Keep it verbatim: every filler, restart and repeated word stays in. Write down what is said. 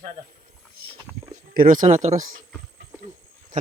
Piroso na to, Ros.